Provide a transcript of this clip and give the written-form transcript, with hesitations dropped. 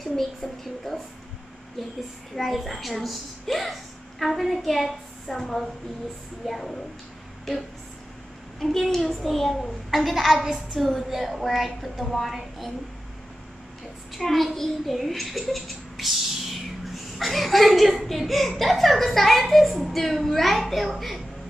To make some chemicals. Yeah, this is chemicals actually. I'm gonna get some of these yellow. Oops. I'm gonna use the yellow. I'm gonna add this to the where I put the water in. Let's try. Me either. I'm just kidding. That's how the scientists do, right? They,